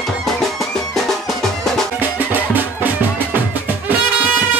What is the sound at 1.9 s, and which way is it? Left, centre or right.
Music, right.